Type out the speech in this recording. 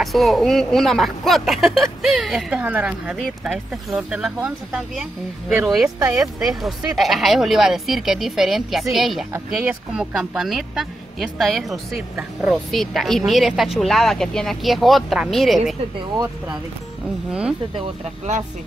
Una mascota. Esta es anaranjadita, esta es flor de las 11 también, pero esta es de rosita. Ajá, eso le iba a decir que es diferente a aquella. Aquella es como campanita y esta es rosita. Rosita. Y mire esta chulada que tiene aquí, es otra, mire. Esta es de otra, Este es de otra clase.